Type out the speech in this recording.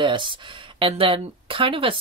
This, and then kind of a